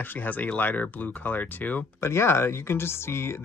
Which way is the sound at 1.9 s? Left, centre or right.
Left.